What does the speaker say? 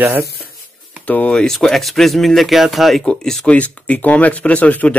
है। तो इसको एक्सप्रेस में लेके आया था, इसको इकॉम एक्सप्रेस और इसको।